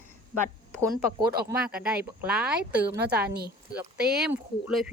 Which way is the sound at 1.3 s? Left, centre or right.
Right.